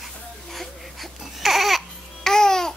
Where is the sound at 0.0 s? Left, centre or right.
Centre.